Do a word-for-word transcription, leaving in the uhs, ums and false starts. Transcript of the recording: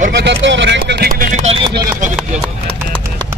और मैं चाहता हूँ हमारे अंकल जी के लिए भी तालियों से स्वागत किया जाए।